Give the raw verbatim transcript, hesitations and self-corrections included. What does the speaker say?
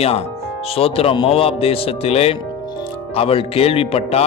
சோத்திரம். மோவாப் தேசத்திலே அவள் கேள்விப்பட்டாள்.